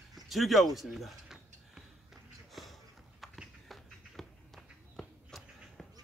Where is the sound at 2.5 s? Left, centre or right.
Centre.